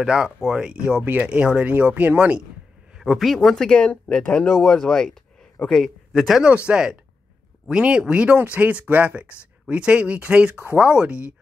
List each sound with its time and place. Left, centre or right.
0.0 s speech: centre
3.0 s speech: centre
4.6 s speech: centre
6.4 s speech: centre